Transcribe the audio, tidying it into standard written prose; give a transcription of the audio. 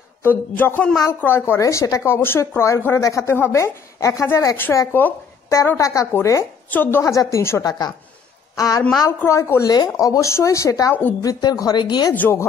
তো যখন মাল ক্রয় করে সেটাকে অবশ্যই ক্রয়ের ঘরে দেখাতে হবে। 1100 একক 13 টাকা করে 14,300 টাকা। আর মাল ক্রয় করলে অবশ্যই সেটা উদ্বৃত্তের ঘরে গিয়ে যোগ হবে।